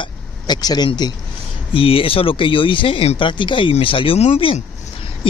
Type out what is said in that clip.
excelente. Y eso es lo que yo hice en práctica y me salió muy bien.